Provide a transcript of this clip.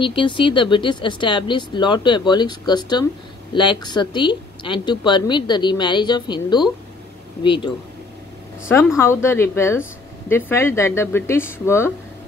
You can see the British established law to abolish custom like sati and to permit the remarriage of Hindu widow. Somehow the rebels, they felt that the British were